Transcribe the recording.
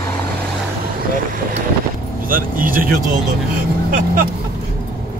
Bu sefer iyice kötü oldu.